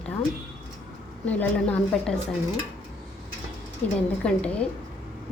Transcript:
నీళ్ళలో నానబెట్టేసాను. ఇది ఎందుకంటే.